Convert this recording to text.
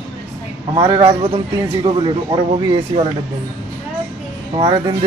हमारे राज में तुम 3 सीटों पे लेटो और वो भी एसी वाले डब्बे में। तुम्हारे दिन।